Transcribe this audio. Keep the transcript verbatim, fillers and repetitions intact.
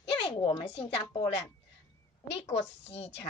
因為我們新加坡咧，呢個市場。